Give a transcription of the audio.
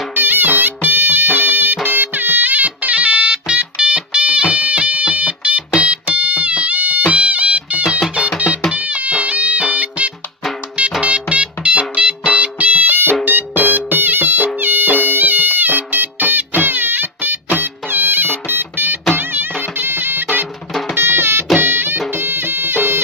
(no speech)